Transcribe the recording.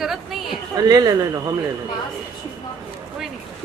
जरूरत नहीं है। ले ले ले लो, हम ले ले। कोई नहीं।